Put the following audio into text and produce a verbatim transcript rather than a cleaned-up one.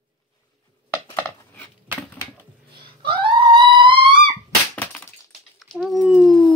Ooh.